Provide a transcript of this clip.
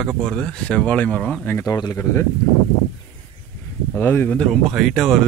பார்க்க போகிறது செவ்வாழை மரம் எங்கள் தோட்டத்தில் இருக்கிறது. அதாவது இது வந்து ரொம்ப ஹைட்டாக வருது.